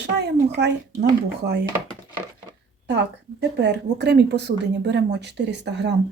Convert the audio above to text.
Лишаємо, хай набухає. Так, тепер в окремій посудині беремо 400 г.